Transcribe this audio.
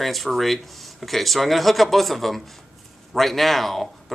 Transfer rate. Okay, so I'm going to hook up both of them right now, but